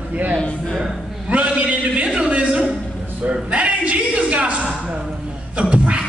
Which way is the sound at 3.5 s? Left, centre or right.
Right.